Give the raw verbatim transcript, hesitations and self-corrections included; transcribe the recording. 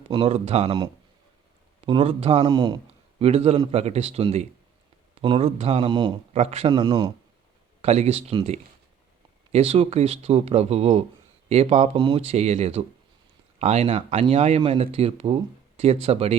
పునరుత్థానము. పునరుత్థానము విడుదలను ప్రకటిస్తుంది. పునరుత్థానము రక్షణను కలిగిస్తుంది. యేసుక్రీస్తు ప్రభువు ఏ పాపము చేయలేదు. ఆయన అన్యాయమైన తీర్పు తీర్చబడి.